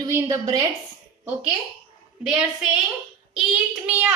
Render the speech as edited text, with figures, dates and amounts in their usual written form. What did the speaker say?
Between the breads, okay? They are saying, eat me.